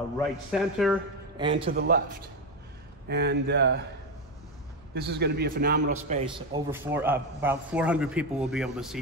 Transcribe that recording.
Right center and to the left. And this is going to be a phenomenal space. About 400 people will be able to see.